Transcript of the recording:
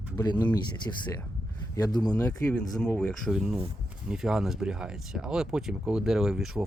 Блін, ну місяць і все. Я думаю, ну який він зимовий, якщо він, ну, ніфіга не зберігається. Але потім, коли дерево війшло.